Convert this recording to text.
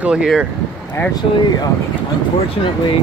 Here? Actually, unfortunately,